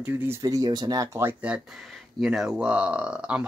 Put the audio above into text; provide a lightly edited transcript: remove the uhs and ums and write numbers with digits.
Do these videos and act like that, you know, I'm